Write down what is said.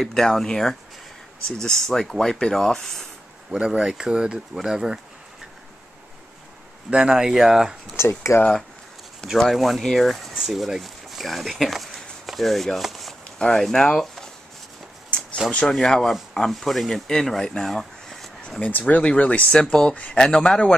Down here. See, just like wipe it off, whatever I could, whatever. Then I take a dry one here. Let's see what I got here. Here we go. All right, now, so I'm showing you how I'm putting it in right now. I mean, it's really, really simple. And no matter what